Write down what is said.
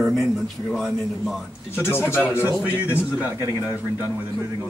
Amendments because I amended mine. Did you talk about it at all? For you, this is about getting it over and done with and moving on.